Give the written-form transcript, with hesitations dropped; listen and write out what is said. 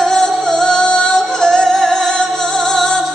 Of heaven.